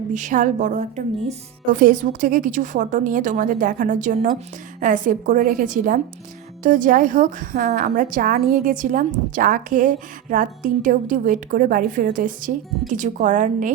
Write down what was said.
বিশাল বড় একটা মিস। তো ফেসবুক থেকে কিছু ফটো নিয়ে তোমাদের দেখানোর জন্য সেভ করে রেখেছিলাম। তো যাই হোক, আমরা চা নিয়ে গেছিলাম, চা খেয়ে রাত 3টে অবধি ওয়েট করে বাড়ি ফেরত এসেছি, কিছু করার নেই।